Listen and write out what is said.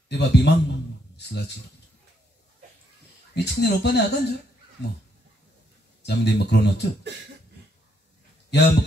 Indiba bimang silachi. Me·chikni ropani aganjok. Mo. Jamde mikronotjok. Ia.